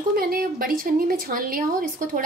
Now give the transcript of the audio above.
को मैंने बड़ी छन्नी में छान लिया और इसको थोड़ा।